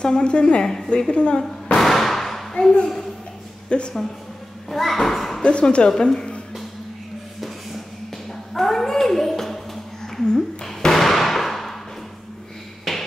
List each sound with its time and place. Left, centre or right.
0.0 s a woman's voice: left
1.4 s firecracker: centre
2.5 s a woman's voice: left
4.6 s a child's voice: centre
5.4 s a woman's voice: left
5.9 s a woman's voice: centre
7.3 s music: centre
8.3 s a sound: centre
10.2 s speech: centre
11.0 s a sound: centre
12.9 s music: centre